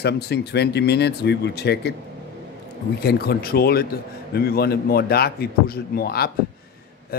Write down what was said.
Something 20 minutes, we will check it. We can control it. When we want it more dark, we push it more up.